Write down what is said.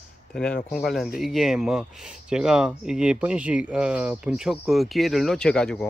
드네나 콩갈라인데 이게 뭐 제가 이게 번식 분촉 그 기회를 놓쳐 가지고.